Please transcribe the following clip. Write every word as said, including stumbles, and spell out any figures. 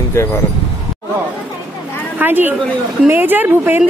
जय भारत। हाँ जी, मेजर भूपेंद्र।